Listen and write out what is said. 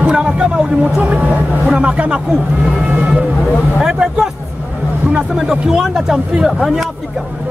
Kuna mahakama ya uhujumu uchumi, kuna mahakama kuu. Ivory Coast tunasema ndio kiwanda cha mpira barani Afrika.